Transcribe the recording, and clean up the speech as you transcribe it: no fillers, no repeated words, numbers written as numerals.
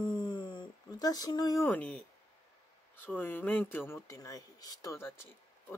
私のようにそういう免許を持ってない人たち。